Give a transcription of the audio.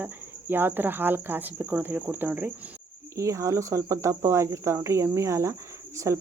ಯಾವ ಥರ ಹಾಲು ಕಾಯಿಸ್ಬೇಕು ಅನ್ನೋದು ಹೇಳ್ಕೊಡ್ತೇನೆ ನೋಡ್ರಿ. ಈ ಹಾಲು ಸ್ವಲ್ಪ ದಪ್ಪವಾಗಿರ್ತಾವೆ ನೋಡ್ರಿ, ಎಮ್ಮೆ ಹಾಲು ಸ್ವಲ್ಪ.